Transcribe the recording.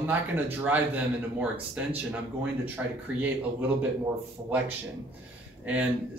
I'm not going to drive them into more extension. I'm going to try to create a little bit more flexion. And